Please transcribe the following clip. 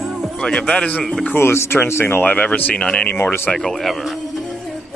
Like, if that isn't the coolest turn signal I've ever seen on any motorcycle ever.